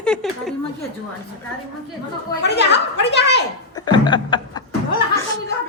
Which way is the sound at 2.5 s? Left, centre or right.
Left.